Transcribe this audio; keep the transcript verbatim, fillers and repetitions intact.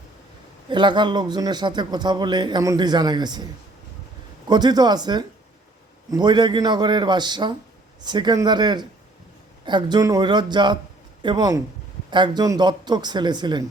এলাকার লোকজনের সাথে কথা বলে এমনটি জানা গেছে। কথিত আছে, বৈরাগীনগরের বাদশাহ সিকান্দারের একজন ঐরজাত এবং একজন দত্তক ছেলে ছিলেন।